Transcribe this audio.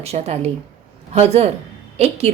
लक्षात आले. हजर एक.